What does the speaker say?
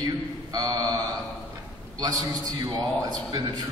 You. Blessings to you all. It's been a true